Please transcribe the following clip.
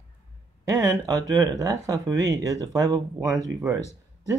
And our third and last card for reading is the Five of Wands reversed. This